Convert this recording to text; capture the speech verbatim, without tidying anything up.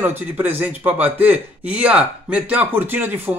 De presente para bater e ia meter uma cortina de fumaça.